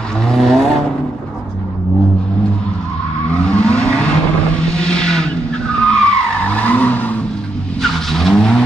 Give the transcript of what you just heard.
(no speech)